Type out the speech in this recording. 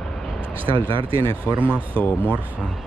Este altar tiene forma zoomorfa.